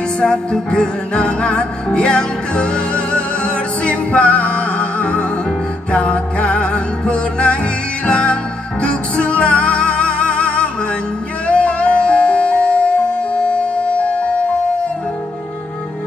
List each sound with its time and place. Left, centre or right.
0.2 s music: centre